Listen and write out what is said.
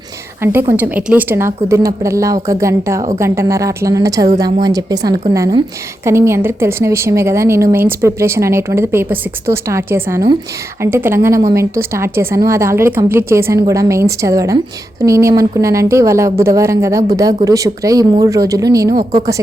అంటే కొంచెం అట్లీస్ట్ నాకు కుదిరినప్పుడల్లా ఒక గంట, ఒక గంటన్నర అట్లనన్నా చదువుదాము అని చెప్పేసి అనుకున్నాను. కానీ మీ అందరికి తెలిసిన విషయమే కదా, నేను మెయిన్స్ ప్రిపరేషన్ అనేటువంటిది పేపర్ 6తో స్టార్ట్ చేశాను. అంటే తెలంగాణ మూమెంట్తో స్టార్ట్ చేశాను. అది ఆల్రెడీ కంప్లీట్ చేశాను కూడా మెయిన్స్ చదవడం. సో నేనేమనుకున్నానంటే ఇవాళ బుధవారం కదా, బుధ, గురు, శుక్ర ఈ 3 రోజులు నేను ఒక్కొక్క